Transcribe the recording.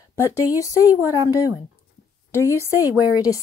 But do you see what I'm doing? Do you see where it is